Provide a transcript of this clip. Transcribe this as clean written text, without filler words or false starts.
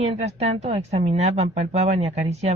Mientras tanto, examinaban, palpaban y acariciaban.